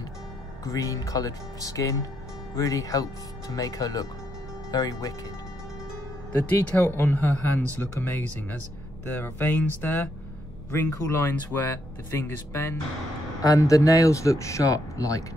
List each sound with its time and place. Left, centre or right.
0.7 s speech: left
6.3 s speech: left
13.4 s speech: left